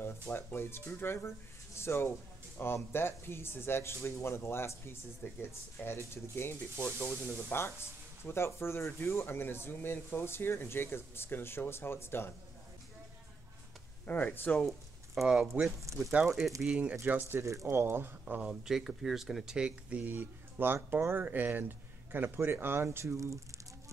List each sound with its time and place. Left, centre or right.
0.0 s speech: left
7.0 s speech: centre
14.0 s speech: left
15.2 s speech: centre
17.6 s speech: right
18.3 s speech: centre; by 23.4 s right